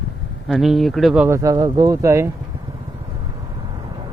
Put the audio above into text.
आणि इकडे बघा, सगळं गहूच आहे.